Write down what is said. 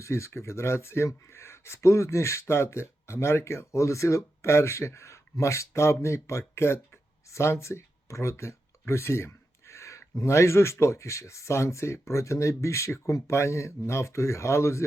Російської Федерації, Сполучені Штати Америки оголосили перший масштабний пакет санкцій проти Росії. Найжорстокіші санкції проти найбільших компаній нафтової галузі.